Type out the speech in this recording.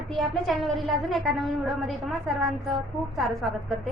आपल्या चॅनलवरील अजून एका नवीन व्हिडिओमध्ये तुम्हा सर्वांचं खूप सारं स्वागत करते.